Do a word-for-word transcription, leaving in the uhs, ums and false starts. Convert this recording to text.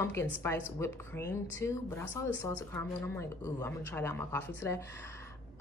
Pumpkin spice whipped cream too, but I saw the salted caramel and I'm like, ooh, I'm gonna try that on my coffee today.